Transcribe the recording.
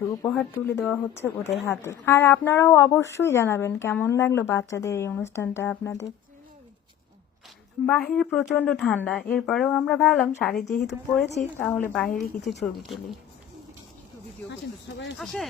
উপহার তুলে দেওয়া হচ্ছে ওদের হাতে। আর আপনারাও অবশ্যই জানাবেন কেমন লাগলো বাচ্চাদের এই অনুষ্ঠানটা আপনাদের। বাহিরে প্রচণ্ড ঠান্ডা, এরপরেও আমরা ভাবলাম শাড়ি যেহেতু পরেছি তাহলে বাহিরে কিছু ছবি তুলি।